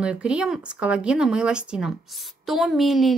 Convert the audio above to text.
Крем с коллагеном и эластином. 100 мл.